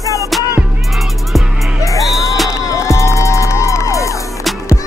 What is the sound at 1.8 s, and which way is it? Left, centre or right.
Music, left.